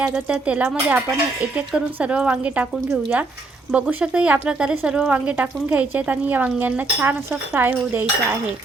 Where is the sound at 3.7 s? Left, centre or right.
Centre.